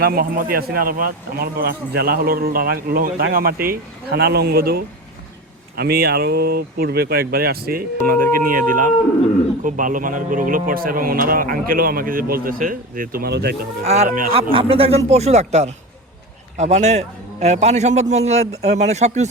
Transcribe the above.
নাম মোহাম্মদ ইয়াসিন আরাফাত, আমার জেলা হলো রাঙামাটি, থানা লংগদু। আমি আরও পূর্বে কয়েকবারই আসছি, ওনাদেরকে নিয়ে দিলাম। খুব ভালো মানের গরুগুলো পড়ছে এবং ওনারা আঙ্কেলও আমাকে যে বলতেছে যে তোমারও যাইতে হবে। আর আমি আসলাম। আপনি তো একজন পশু ডাক্তার, মানে পানি সম্পদ মন্ত্রণালয়, মানে সবকিছু।